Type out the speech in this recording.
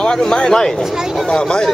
回る前に。あ、前。